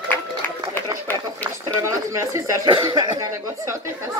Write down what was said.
Mě trošku jako frustrovala, jsme asi zařízli tanga, nebo co teď asi.